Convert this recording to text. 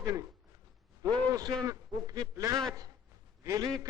Должен укреплять великое.